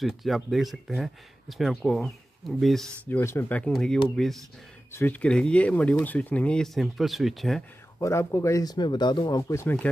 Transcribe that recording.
Switch आप देख सकते हैं, इसमें आपको 20 जो इसमें पैकिंग रहेगी वो 20 स्विच की रहेगी। ये मॉड्यूल स्विच नहीं है, ये सिंपल स्विच है। और आपको गाइस इसमें बता दूं आपको इसमें क्या।